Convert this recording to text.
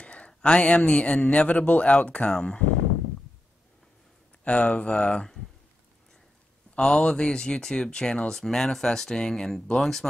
I am the inevitable outcome of all of these YouTube channels manifesting and blowing smoke.